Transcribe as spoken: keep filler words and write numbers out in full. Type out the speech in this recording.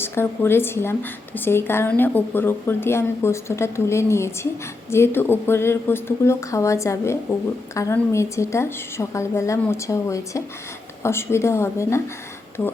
পরিষ্কার করেছিলাম, তো সেই কারণে ওপর ওপর দিয়ে আমি পোস্তটা তুলে নিয়েছি। যেহেতু ওপরের পোস্তগুলো খাওয়া যাবে, কারণ মেঝেটা সকালবেলা মোছা হয়েছে, অসুবিধা হবে না। তো।